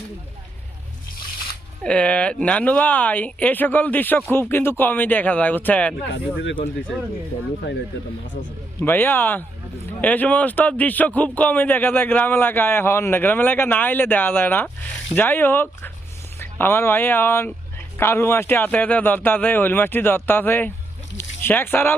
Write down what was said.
নানু ভাই, এই সকল দৃশ্য খুব কিন্তু কমই দেখা যায়, বুঝছেন ভাইয়া? এই সমস্ত দৃশ্য খুব কমই দেখা যায় গ্রাম এলাকায়। এখন গ্রাম এলাকা না এলে দেখা যায় না। যাই হোক, আমার ভাই এখন কারু মাছটি হাতে হাতে ধরতাছে, শৈল মাছটি ধরতাছে। শেখ সারা।